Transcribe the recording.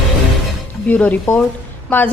Bureau report, माझे.